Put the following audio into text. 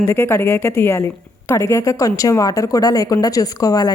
అందుకే కడిగాక తీయాలి. కడిగాక కొంచెం వాటర్ కూడా లేకుండా చూసుకోవాలి.